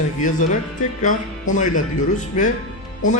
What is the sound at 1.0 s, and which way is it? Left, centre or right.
Speech, left.